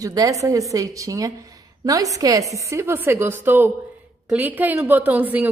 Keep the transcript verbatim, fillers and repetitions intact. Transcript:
Dessa receitinha. Não esquece, se você gostou, clica aí no botãozinho.